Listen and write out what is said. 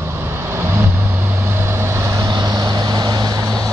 (no speech)